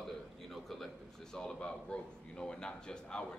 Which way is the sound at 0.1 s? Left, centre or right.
Centre.